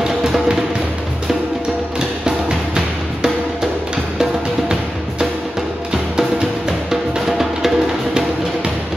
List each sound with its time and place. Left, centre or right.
0.0 s music: centre
2.2 s music: centre
6.9 s music: centre